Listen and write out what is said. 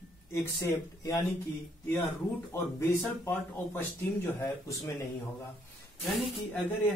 Accept, यानी कि यह रूट और basal part of stem जो है उसमें नहीं होगा। यानी कि अगर यह